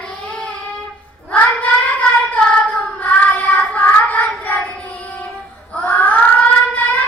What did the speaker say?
वंदन करतो तुम्हा या स्वातंत्र्य दिनी. ओ वंदन.